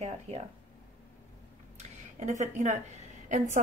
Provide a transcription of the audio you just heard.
Out here. And if it, you know, in some